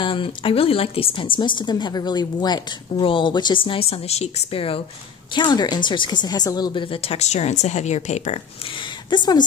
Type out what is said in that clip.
I really like these pens. Most of them have a really wet roll, which is nice on the Chic Sparrow calendar inserts because it has a little bit of a texture and it's a heavier paper. This one is